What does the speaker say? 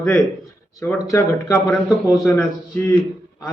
शेवटच्या घटकापर्यंत पोहोचवण्याची.